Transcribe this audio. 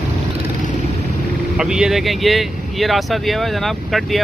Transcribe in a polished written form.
अभी ये देखें, ये रास्ता दिया हुआ है जनाब, कट दिया।